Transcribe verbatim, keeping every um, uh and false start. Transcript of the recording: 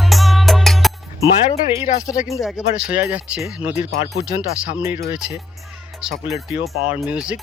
মায়া রোডের এই রাস্তাটা কিন্তু একেবারে সোজা যাচ্ছে নদীর পার পর্যন্ত, আর সামনেই রয়েছে সকলের প্রিয় পাওয়ার মিউজিক।